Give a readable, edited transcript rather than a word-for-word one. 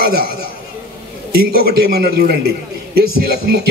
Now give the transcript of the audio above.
కాదా? ఇంకొకటి ఏమన్నాడు చూడండి, ఎస్సీలకు ముఖ్య.